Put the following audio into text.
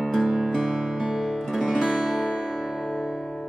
(no speech)